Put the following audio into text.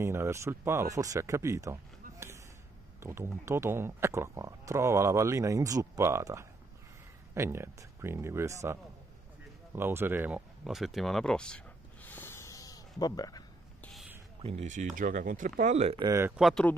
Verso il palo, forse ha capito. Toton, toton. Eccola qua, trova la pallina inzuppata. E niente, quindi questa la useremo la settimana prossima. Va bene. Quindi si gioca con tre palle. 4-2.